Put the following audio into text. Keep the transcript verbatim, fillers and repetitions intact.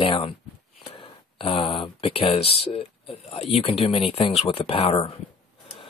Down, uh, because you can do many things with the powder.